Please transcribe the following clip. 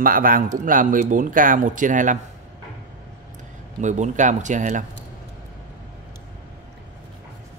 Mạ vàng cũng là 14K 1/25. 14K 1/25.